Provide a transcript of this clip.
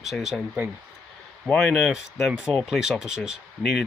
Say the same thing. Why on earth them four police officers needed